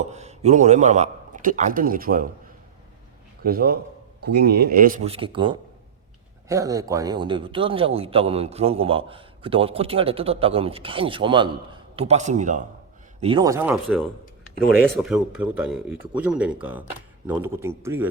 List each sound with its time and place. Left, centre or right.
0.1 s a man's voice: centre
3.4 s a man's voice: right; by 18.1 s centre